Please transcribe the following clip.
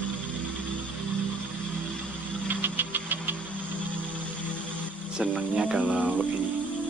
Senangnya kalau ini.